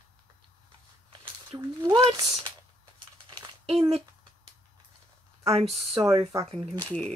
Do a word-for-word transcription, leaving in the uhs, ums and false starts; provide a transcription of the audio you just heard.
What in the... I'm so fucking confused.